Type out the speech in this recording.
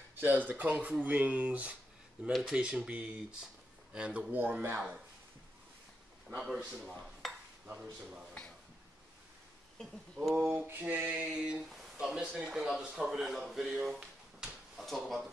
She has the Kung Fu rings, the meditation beads, and the war mallet. Not very civilized. Not very civilized right now. Okay. If I missed anything, I'll just cover it in another video. I'll talk about the